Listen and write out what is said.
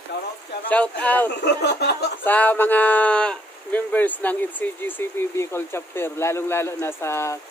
Shout out sa mga members ng NCGCP Bicol Chapter, lalong-lalo na sa